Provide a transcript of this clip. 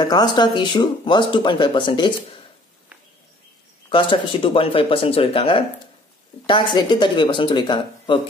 Cost of issue was 2.5%. Cost of issue 2.5% சொல்லியிருக்காங்க. Tax rate 35% சொல்லியிருக்காங்க. Okay.